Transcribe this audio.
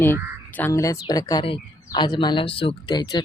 चांगल्याच प्रकारे आज मला सुख द्यायचं.